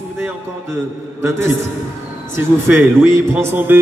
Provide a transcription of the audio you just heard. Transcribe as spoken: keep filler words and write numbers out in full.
Souvenez encore d'un titre. Si je vous fais Louis prend son bus.